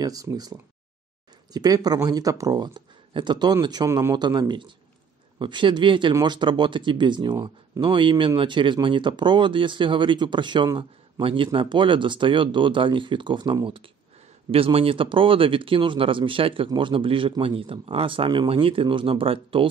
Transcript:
Смысла. Теперь про магнитопровод. Это то, на чем намотана медь. Вообще двигатель может работать и без него, но именно через магнитопровод, если говорить упрощенно, магнитное поле достает до дальних витков намотки. Без магнитопровода витки нужно размещать как можно ближе к магнитам, а сами магниты нужно брать толстые.